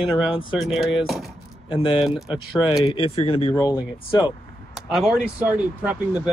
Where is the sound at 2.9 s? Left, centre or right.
Left.